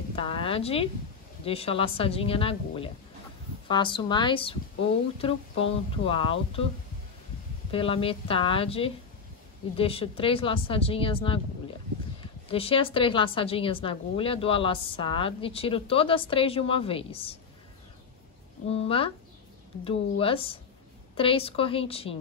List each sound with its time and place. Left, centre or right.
0.1 s a sound: centre
1.4 s a woman's voice: centre
5.6 s a woman's voice: centre
7.7 s a woman's voice: centre
12.4 s a woman's voice: centre
18.7 s a woman's voice: centre